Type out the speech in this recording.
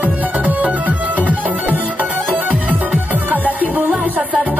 Қадаки булай.